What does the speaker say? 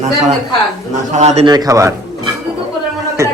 না সারাদিনের খাবার।